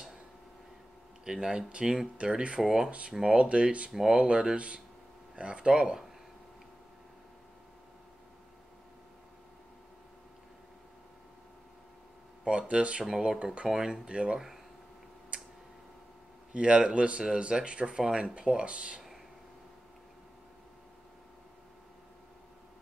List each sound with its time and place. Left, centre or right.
1.2 s speech: centre
3.3 s speech: right
3.9 s speech: centre
4.2 s speech: centre
12.4 s speech: right
13.7 s speech: centre
14.0 s speech: right
15.3 s tick-tock: right
16.5 s speech: centre